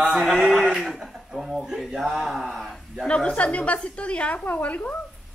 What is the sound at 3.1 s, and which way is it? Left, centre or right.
A woman's voice, centre.